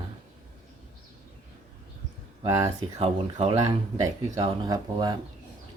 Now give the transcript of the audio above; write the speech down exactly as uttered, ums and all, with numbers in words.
ว่าสิเขาบนเขาล่างได้คือเก่านะครับ เพราะว่า